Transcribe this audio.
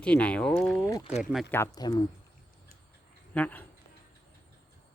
ที่ไหน โอ้ เกิดมาจับแท้มึง นะ